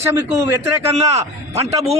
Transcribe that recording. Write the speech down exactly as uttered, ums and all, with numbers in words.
మీకు వ్యతిరేకంగా పంట భూమి.